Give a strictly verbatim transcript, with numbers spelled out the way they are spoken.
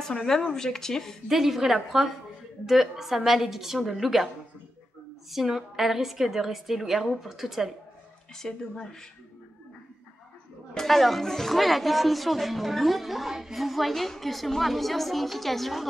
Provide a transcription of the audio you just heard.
Ont le même objectif. Délivrer la prof de sa malédiction de loup-garou. Sinon, elle risque de rester loup-garou pour toute sa vie. C'est dommage. Alors, pour trouver la définition du mot loup, vous voyez que ce mot a plusieurs significations.